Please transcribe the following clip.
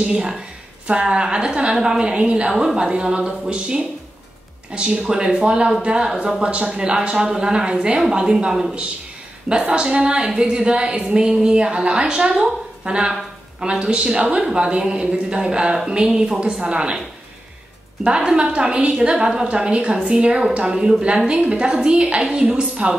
تشيليها. فعادة أنا بعمل عيني الأول، بعدين انضف وشي، اشيل كل ال fallout ده، اظبط شكل ال eye shadow اللي أنا عايزاه، وبعدين بعمل وشي. بس عشان أنا الفيديو ده is mainly على eye shadow، فأنا عملت وشي الأول وبعدين الفيديو ده هيبقى mainly focus على عينيا. بعد ما بتعملي كده، بعد ما بتعملي concealer وبتعملي له blending، بتاخدي اي loose powder.